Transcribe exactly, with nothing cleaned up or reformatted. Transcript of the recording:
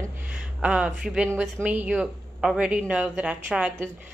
Uh, if you've been with me, you already know that I tried the